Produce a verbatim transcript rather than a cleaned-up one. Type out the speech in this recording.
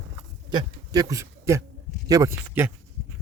Gel, gel kuzum, gel. Gel bakayım, gel.